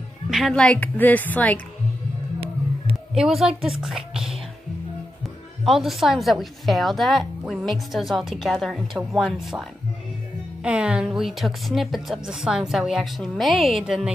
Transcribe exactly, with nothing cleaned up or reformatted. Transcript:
Had like this, like, it was like this, all the slimes that we failed at, we mixed those all together into one slime. And we took snippets of the slimes that we actually made and they